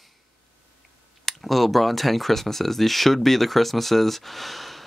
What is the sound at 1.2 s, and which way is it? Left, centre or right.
Speech, centre.